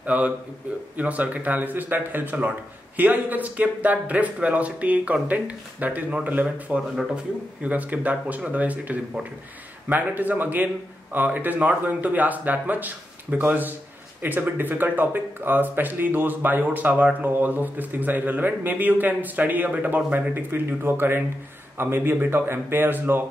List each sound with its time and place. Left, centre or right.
0.0 s a man's voice: right